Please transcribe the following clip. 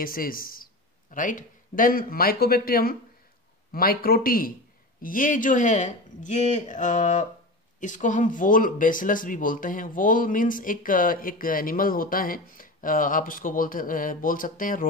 Cases, right. Then Mycobacterium microti, ये जो है ये इसको हम वोल बेसिलस भी बोलते हैं। वोल मीन्स एक एनिमल होता है, आप उसको बोल सकते हैं।